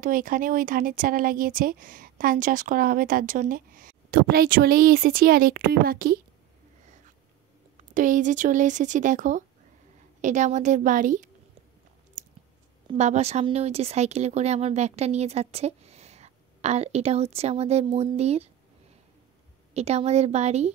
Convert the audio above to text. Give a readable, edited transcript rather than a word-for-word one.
তো এখানে ওই ধানের চারা লাগিয়েছে, ধান চাষ করা হবে তার জন্যে। তো প্রায় চলেই এসেছি, আর একটুই বাকি। তো এই যে চলে এসেছি, দেখো এটা আমাদের বাড়ি। বাবা সামনে ওই যে সাইকেলে করে আমার ব্যাগটা নিয়ে যাচ্ছে। আর এটা হচ্ছে আমাদের মন্দির, এটা আমাদের বাড়ি।